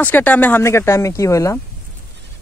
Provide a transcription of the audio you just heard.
के टाइम में हमने के टाइम में की होला।